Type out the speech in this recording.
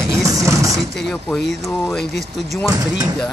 Esse homicídio teria ocorrido em virtude de uma briga.